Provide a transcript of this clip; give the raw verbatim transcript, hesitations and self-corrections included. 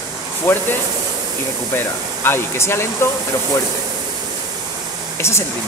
Fuerte y recupera. Ahí, que sea lento, pero fuerte. Ese es el ritmo.